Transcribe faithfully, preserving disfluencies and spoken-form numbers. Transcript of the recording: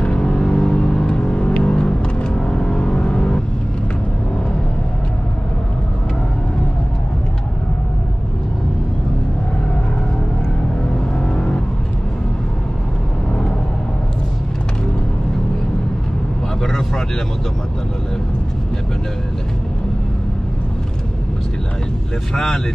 On va un peu refroidir la moto maintenant, les, les pneus. Les... Parce que là, les freins, les